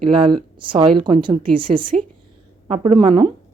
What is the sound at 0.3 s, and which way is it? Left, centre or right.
A woman's voice, centre.